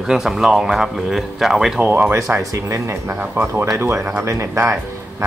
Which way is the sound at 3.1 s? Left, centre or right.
Right.